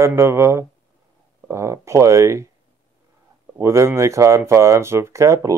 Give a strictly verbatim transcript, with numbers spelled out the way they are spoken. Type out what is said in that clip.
Of a uh, play within the confines of capitalism.